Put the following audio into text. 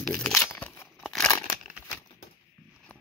Good hits.